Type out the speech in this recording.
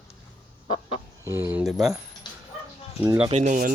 Di ba? Ang laki ng ano.